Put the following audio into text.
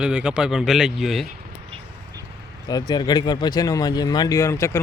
ભાઈ કપાઈ પણ ભેલાઈ ગયો છે. તો અત્યારે ઘડીક વાર પછી ને જે માંડવી વાળામાં ચક્કર.